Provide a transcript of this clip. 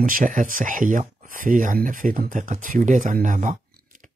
منشآت صحية في منطقة في ولاية عنابة.